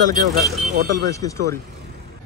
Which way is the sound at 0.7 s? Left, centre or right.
Right.